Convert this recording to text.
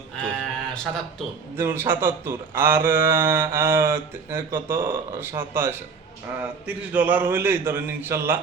77। যেমন 77 আর কত 27, $30 হইলেই ধরেন ইনশাল্লাহ।